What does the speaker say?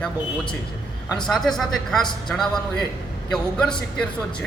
બહુ ઓછી છે. અને સાથે સાથે ખાસ જણાવવાનું એ કે 6900.